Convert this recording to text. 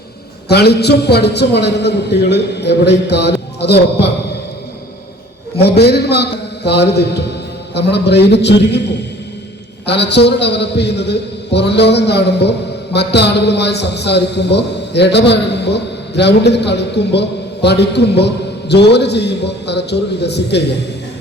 കളിച്ചും പഠിച്ചും വളരുന്ന കുട്ടികൾ എവിടെയും കാല്, അത് ഉറപ്പാണ്. മൊബൈലിൽ മാത്രം കാല് തെറ്റും, നമ്മുടെ ബ്രെയിന് ചുരുങ്ങിപ്പോകും. തലച്ചോറ് ഡെവലപ്പ് ചെയ്യുന്നത് പുറം ലോകം കാണുമ്പോൾ, മറ്റാളുകളുമായി സംസാരിക്കുമ്പോൾ, ഇടപഴകുമ്പോൾ, ഗ്രൗണ്ടിൽ കളിക്കുമ്പോൾ, പഠിക്കുമ്പോൾ, ജോലി ചെയ്യുമ്പോൾ തലച്ചോറ് വികസിക്കുകയും.